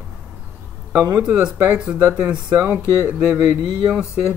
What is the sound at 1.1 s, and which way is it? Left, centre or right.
Speech, right.